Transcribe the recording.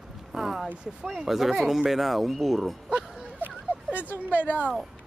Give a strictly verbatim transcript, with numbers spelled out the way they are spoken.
Ay, se fue. Parece que fuera un venado, un burro. Es un venado.